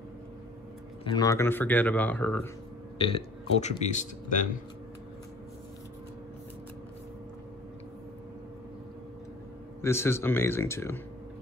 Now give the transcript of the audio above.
I'm not gonna forget about her, it, Ultra Beast, them. This is amazing too.